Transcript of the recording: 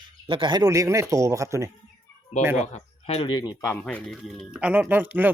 แล้วก็ไฮดรอลิกในโตบ่ครับตัวนี้ บ่ แม่นบ่ บ่ครับ ไฮดรอลิกนี่ปั๊มไฮดรอลิกอยู่นี่ เอาแล้ว